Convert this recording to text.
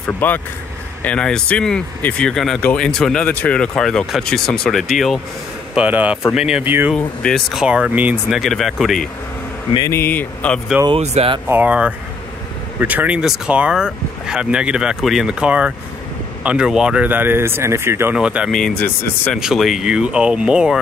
For buck. And I assume if you're gonna go into another Toyota car, they'll cut you some sort of deal. But for many of you, this car means negative equity. Many of those that are returning this car have negative equity in the car, underwater that is. And if you don't know what that means, it's essentially you owe more.